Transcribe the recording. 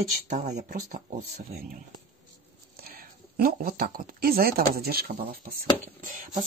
Читала я просто отзывы о нем. Ну, вот так вот. Из-за этого задержка была в посылке.